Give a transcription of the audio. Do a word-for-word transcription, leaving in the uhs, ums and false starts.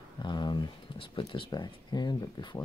Um, let's put this back in, but before